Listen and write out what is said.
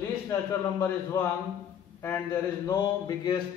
Least natural number is 1 and there is no biggest.